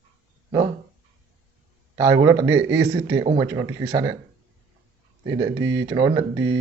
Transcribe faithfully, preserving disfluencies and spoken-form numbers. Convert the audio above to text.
နော်ဒါတွေကိုတော့တနေ့ A C တင်အောင်မယ်ကျွန်တော်ဒီကိစ္စနဲ့ဒီဒီကျွန်တော်ဒီ။